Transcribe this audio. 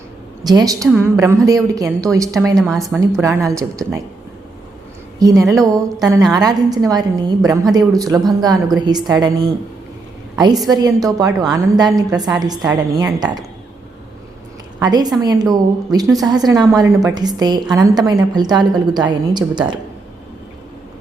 జ్యేష్ఠం బ్రహ్మదేవుడికి ఎంతో ఇష్టమైన మాసమని పురాణాలు చెబుతున్నాయి. ఈ నెలలో తనని ఆరాధించిన వారిని బ్రహ్మదేవుడు సులభంగా అనుగ్రహిస్తాడని, ఐశ్వర్యంతో పాటు ఆనందాన్ని ప్రసాదిస్తాడని అంటారు. అదే సమయంలో విష్ణు సహస్రనామాలను పఠిస్తే అనంతమైన ఫలితాలు కలుగుతాయని చెబుతారు.